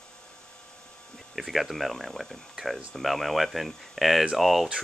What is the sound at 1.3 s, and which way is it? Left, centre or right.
Speech, centre.